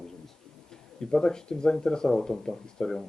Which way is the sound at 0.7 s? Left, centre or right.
Centre.